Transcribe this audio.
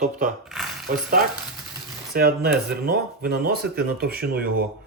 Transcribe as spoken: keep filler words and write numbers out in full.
Тобто, ось так, це одне зерно, ви наносите на товщину його.